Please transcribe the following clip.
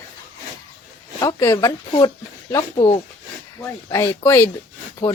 เราเกิดวันพุธเราปลูก ไอ้กล้วยผล